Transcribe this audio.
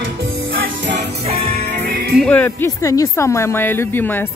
Песня не самая моя любимая.